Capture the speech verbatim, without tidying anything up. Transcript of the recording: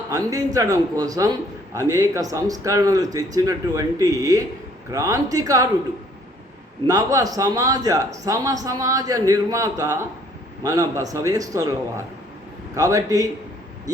అందించడం కోసం అనేక సంస్కరణలు తెచ్చినటువంటి క్రాంతికారుడు, నవ సమాజ సమ సమాజ నిర్మాత మన బసవేశ్వరుల వారు. కాబట్టి.